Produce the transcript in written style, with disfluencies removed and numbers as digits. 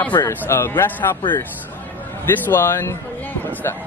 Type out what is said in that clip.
Grasshoppers. This one, what's that?